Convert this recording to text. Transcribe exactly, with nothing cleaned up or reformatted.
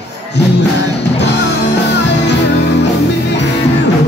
You had one eye in the mirror.